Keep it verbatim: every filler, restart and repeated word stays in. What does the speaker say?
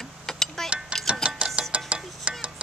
But please, we can't.